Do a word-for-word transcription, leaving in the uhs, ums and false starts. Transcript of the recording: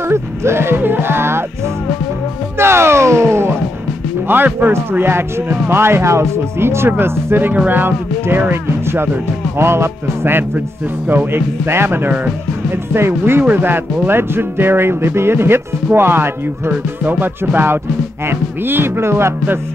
Birthday hats? No! Our first reaction at my house was each of us sitting around and daring each other to call up the San Francisco Examiner and say we were that legendary Libyan hit squad you've heard so much about, and we blew up the